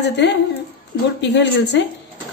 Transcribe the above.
जेतै गुड़ पिघलि गेल छै।